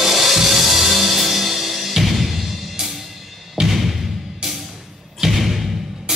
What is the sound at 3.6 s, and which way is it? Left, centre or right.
Music, right.